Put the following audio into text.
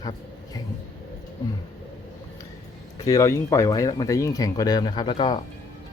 ครับ แข็ง คือเรายิ่งปล่อยไว้มันจะยิ่งแข็งกว่าเดิมนะครับ แล้วก็